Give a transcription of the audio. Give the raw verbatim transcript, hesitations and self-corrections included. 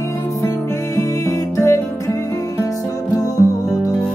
Infinito em Cristo tudo.